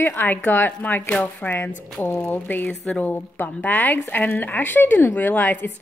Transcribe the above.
I got my girlfriends all these little bum bags, and I actually didn't realize it's